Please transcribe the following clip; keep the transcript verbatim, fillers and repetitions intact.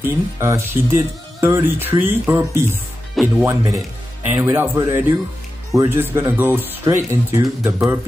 Uh, she did thirty-three burpees in one minute. And without further ado, we're just gonna go straight into the burpee.